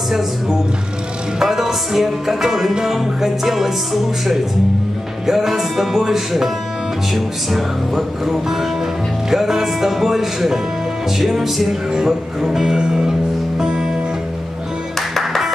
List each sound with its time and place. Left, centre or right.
1.4 s music: centre
15.0 s music: centre